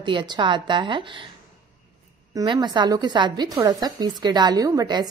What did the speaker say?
ही अच्छा आता है। मैं मसालों के साथ भी थोड़ा सा पीस के डाली हूँ, बट ऐसे।